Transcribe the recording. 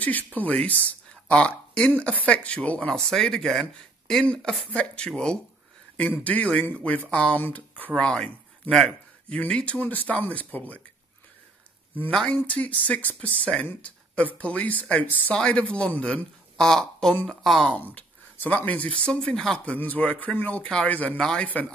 British police are ineffectual, and I'll say it again, ineffectual in dealing with armed crime. Now, you need to understand this, public. 96% of police outside of London are unarmed. So that means if something happens where a criminal carries a knife, an